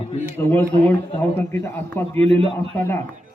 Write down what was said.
जवळजवळ धावसंख्येच्या आसपास गेलेलं असताना.